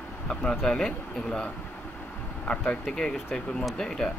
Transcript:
আপনারা চাইলে এগুলা 8 তারিখ থেকে 21 তারিখের মধ্যে এটা।